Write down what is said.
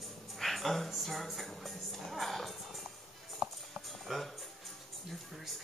Starbucks like, what is that? Your first.